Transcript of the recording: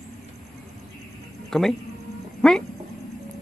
Come here.